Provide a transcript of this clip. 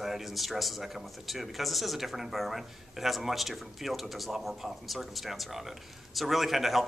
Anxieties and stresses that come with it too, because this is a different environment. It has a much different feel to it. There's a lot more pomp and circumstance around it. So really kind of helping.